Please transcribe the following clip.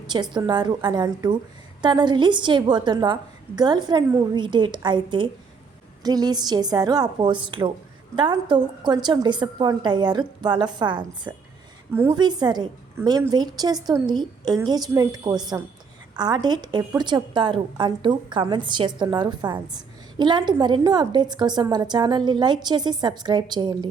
చేస్తున్నారు అని అంటూ తన రిలీజ్ చేయబోతున్న girl friend movie date అయితే రిలీజ్ చేశారు ఆ పోస్ట్లో. దాంతో కొంచెం డిసప్పాయింట్ అయ్యారు వాళ్ళ ఫ్యాన్స్. మూవీ సరే, మేం వెయిట్ చేస్తుంది ఎంగేజ్మెంట్ కోసం, ఆ డేట్ ఎప్పుడు చెప్తారు అంటూ కమెంట్స్ చేస్తున్నారు ఫ్యాన్స్. ఇలాంటి మరెన్నో అప్డేట్స్ కోసం మన ఛానల్ని లైక్ చేసి సబ్స్క్రైబ్ చేయండి.